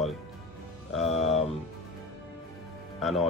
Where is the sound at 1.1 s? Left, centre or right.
Left.